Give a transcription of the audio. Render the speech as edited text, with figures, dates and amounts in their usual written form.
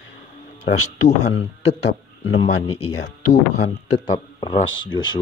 Ras Tuhan tetap nemani ia, Tuhan tetap ras Josua.